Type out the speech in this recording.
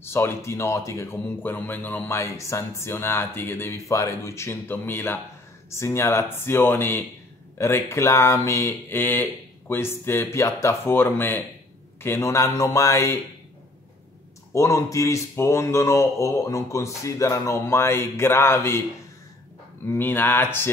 Soliti noti che comunque non vengono mai sanzionati, che devi fare 200.000 segnalazioni, reclami e queste piattaforme che non hanno mai o non ti rispondono o non considerano mai gravi minacce.